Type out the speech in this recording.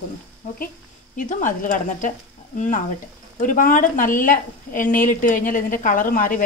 Okay, ഇതും അതിൽ കടന്നിട്ട് ഒന്നാവട്ടെ. ഒരുപാട് നല്ല എണ്ണയിലിട്ട് കഴിഞ്ഞാൽ ഇതിന്റെ കളറ് മാറി.